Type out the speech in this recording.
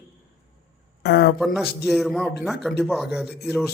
பண்ணால் சித்தி ஆயிருமா அப்படின்னா கண்டிப்பாக ஆகாது. இதில் ஒரு